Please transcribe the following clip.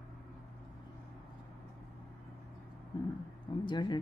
我们就是。